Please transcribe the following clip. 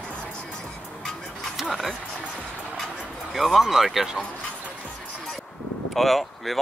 Nej. Jag vann verkar som. Ja, vi vann.